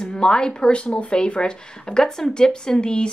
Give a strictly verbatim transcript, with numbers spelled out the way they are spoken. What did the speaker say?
My personal favorite. I've got some dips in these.